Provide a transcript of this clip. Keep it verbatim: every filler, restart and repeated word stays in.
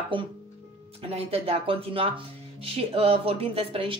Acum, înainte de a continua și uh, vorbim despre niște